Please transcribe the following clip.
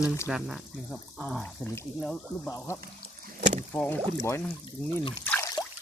นึงด้านหน้า นี่ครับสลิดอีกแล้วหรือเปล่าครับ ฟองขึ้นบ่อยนะตรงนี้นี่